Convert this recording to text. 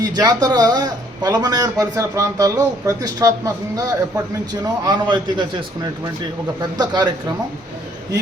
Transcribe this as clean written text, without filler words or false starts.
ఈ జాతర పలమనేరు పరిసర ప్రాంతాల్లో ప్రతిష్టాత్మకంగా ఎప్పటి నుంచినో ఆనవాయితీగా చేసుకునేటువంటి ఒక పెద్ద కార్యక్రమం. ఈ